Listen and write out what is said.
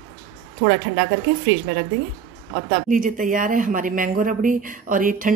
थोड़ा ठंडा करके फ्रिज में रख देंगे और तब लीजिए तैयार है हमारी मैंगो रबड़ी। और ये ठंडी।